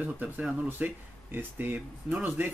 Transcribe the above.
O tercera, no lo sé, no nos deja.